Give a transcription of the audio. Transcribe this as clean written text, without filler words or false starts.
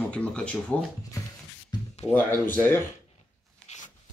كما كتشوفوا واعر وزايخ.